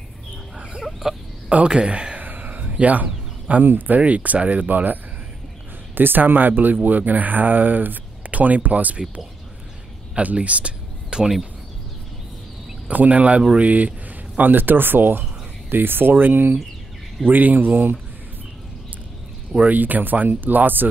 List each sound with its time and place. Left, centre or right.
1.0 s speech: centre
1.7 s speech: right
2.2 s a sound: right
2.7 s speech: right
3.6 s speech: right
5.9 s speech: right
10.1 s speech: right
12.8 s speech: right
13.6 s a sound: right
14.5 s speech: right
17.3 s speech: right
19.5 s speech: right